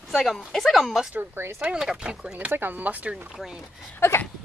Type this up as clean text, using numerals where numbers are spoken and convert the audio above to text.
It's like a mustard green. It's not even like a puke green. It's like a mustard green. Okay.